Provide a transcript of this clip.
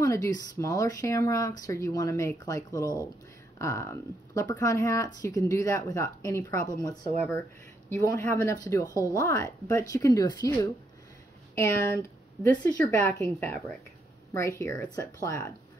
Want to do smaller shamrocks, or you want to make like little leprechaun hats, you can do that without any problem whatsoever. You won't have enough to do a whole lot, but you can do a few. And this is your backing fabric right here. It's at plaid.